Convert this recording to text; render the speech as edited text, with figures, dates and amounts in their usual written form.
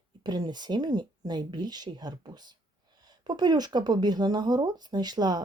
І принеси мені найбільший гарбуз. Попелюшка побігла на город, знайшла.